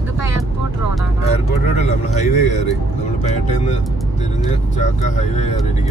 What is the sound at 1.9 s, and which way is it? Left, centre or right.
Speech, centre.